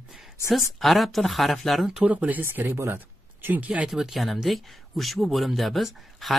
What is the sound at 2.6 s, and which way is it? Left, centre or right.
Speech, right.